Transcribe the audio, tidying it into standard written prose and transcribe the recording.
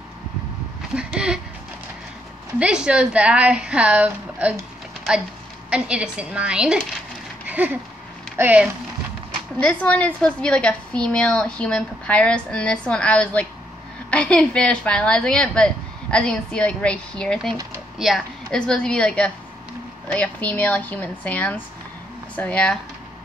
This shows that I have an innocent mind. Okay, this one is supposed to be like a female human Papyrus, and this one I was like, I didn't finish finalizing it, but as you can see, like right here, I think, yeah, it's supposed to be like a female human Sans. So yeah.